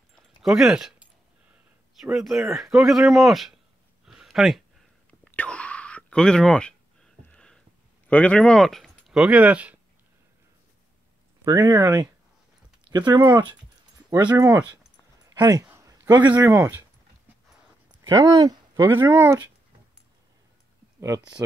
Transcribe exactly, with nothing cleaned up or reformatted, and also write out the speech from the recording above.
Go get it. It's right there. Go get the remote. Honey. Go get the remote. Go get the remote. Go get it. Bring it here, honey. Get the remote. Where's the remote? Honey, go get the remote. Come on. Go get the remote. That's a